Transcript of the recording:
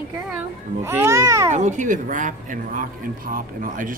Girl. I'm okay with rap and rock and pop, and I just.